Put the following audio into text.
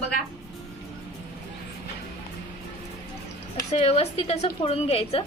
बघा, असं व्यवस्थित असं फोडून घ्यायचं.